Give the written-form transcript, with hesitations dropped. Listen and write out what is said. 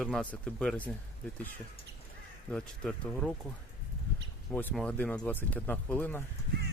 14 березня 2024 року, 8 година 21 хвилина.